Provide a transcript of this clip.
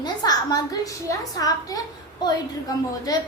மகிழ்ச்சியா சாப்பிட்டு போயிட்டு இருக்கும்போது.